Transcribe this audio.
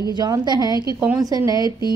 ये जानते हैं कि कौन से नए